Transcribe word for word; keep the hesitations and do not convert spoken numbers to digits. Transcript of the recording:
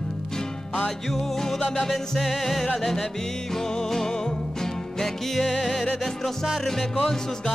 Ayúdame a vencer al enemigo que quiere destrozarme con sus garras.